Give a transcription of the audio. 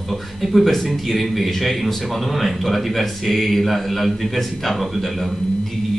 E poi per sentire invece in un secondo momento la diversità proprio di